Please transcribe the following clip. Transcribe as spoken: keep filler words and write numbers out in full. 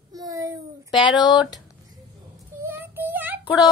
Mayur. Parrot.